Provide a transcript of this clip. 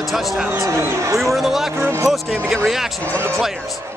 Touchdowns. We were in the locker room postgame to get reaction from the players.